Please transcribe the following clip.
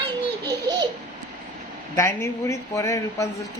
ডাইনি বুড়ির পরে রূপাঞ্জল।